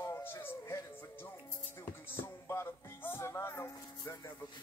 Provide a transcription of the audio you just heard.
All just headed for doom, still consumed by the beast, and I know they'll never be.